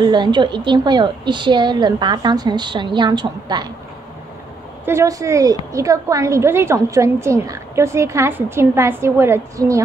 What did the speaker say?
人，就一定会有一些人把他当成神一样崇拜。这就是一个惯例，就是一种尊敬啊。就是一开始敬拜是为了纪念。